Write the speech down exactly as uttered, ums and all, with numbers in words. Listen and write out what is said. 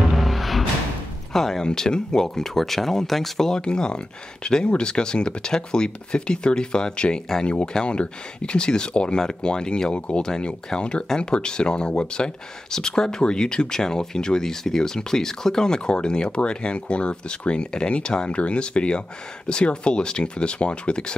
Hi, I'm Tim. Welcome to our channel and thanks for logging on. Today we're discussing the Patek Philippe fifty thirty-five J annual calendar. You can see this automatic winding yellow gold annual calendar and purchase it on our website. Subscribe to our YouTube channel if you enjoy these videos, and please click on the card in the upper right hand corner of the screen at any time during this video to see our full listing for this watch with accessories.